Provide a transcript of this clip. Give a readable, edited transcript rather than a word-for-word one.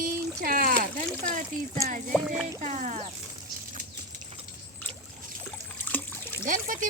3, 4. गणपतीचा जय जयकार. गणपती.